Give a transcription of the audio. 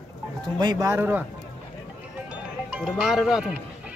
तू वहीं बाहर रहा, और बाहर रहा तू।